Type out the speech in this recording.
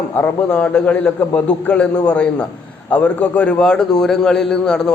Arab നാടുകളിലൊക്കെ ബദുക്കൾ എന്ന് പറയുന്ന അവർക്കൊക്കെ ഒരുപാട് ദൂരങ്ങളിൽ നിന്ന് നടന്ന്.